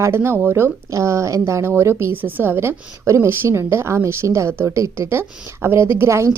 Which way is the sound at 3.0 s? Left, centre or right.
Right.